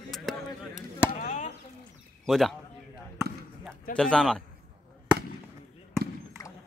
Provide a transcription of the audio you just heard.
हो जा, चल शाहनवाज।